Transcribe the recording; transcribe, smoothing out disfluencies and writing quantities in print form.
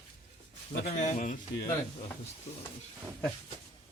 মানুষ অসুস্থ মানুষ।